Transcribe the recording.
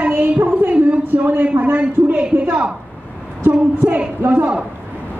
장애인 평생교육 지원에 관한 조례 개정 정책 6.